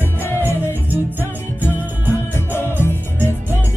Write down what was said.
Escucha mi canto, responde.